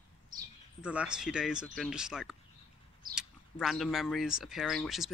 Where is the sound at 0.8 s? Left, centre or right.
Centre.